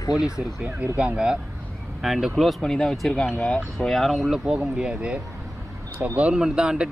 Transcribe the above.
Police இருக்காங்க. And close பண்ணி தான் வச்சுருக்காங்க. ஸோ யாரும் உள்ளே போக முடியாது. ஸோ கவர்மெண்ட் தான்.